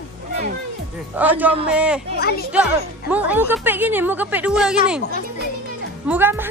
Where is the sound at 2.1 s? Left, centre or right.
Left.